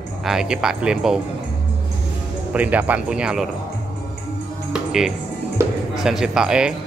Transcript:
Nah, iki Pak Glempo. Perindapan punya, lur. Oke. Sen sitoke.